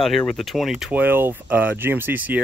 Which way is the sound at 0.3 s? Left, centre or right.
Centre.